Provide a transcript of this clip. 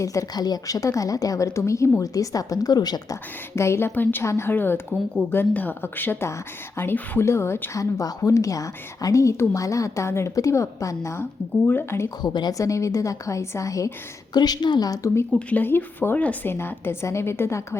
तर खाली अक्षता घाला, त्यावर तुम्ही ही मूर्ती स्थापन करू शकता. गाईला पण छान हळद, कुंकू, गंध, अक्षता आणि फुलं छान वाहून घ्या. आणि तुम्हाला आता गणपती बाप्पांना गूळ आणि खोबऱ्याचा नैवेद्य दाखवायचा आहे. कृष्णाला तुम्ही कुठलंही फळ असे ना त्याचा नैवेद्य दाखवायचा.